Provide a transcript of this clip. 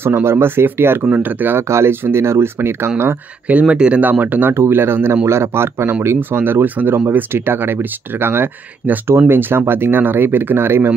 So நம்ம ரொம்ப சேஃப்டியாக இருக்கணுன்றதுக்காக காலேஜ் வந்து என்ன ரூல்ஸ் பண்ணியிருக்காங்கன்னா, ஹெல்மெட் இருந்தால் மட்டும்தான் டூ வீலரை வந்து நம்ம உள்ளார பார்க் பண்ண முடியும். ஸோ அந்த ரூல்ஸ் வந்து ரொம்பவே ஸ்ட்ரிக்டாக கடைபிடிச்சிட்டு இருக்காங்க. இந்த ஸ்டோன் பெஞ்ச்லாம் பார்த்தீங்கன்னா நிறைய பேருக்கு நிறைய.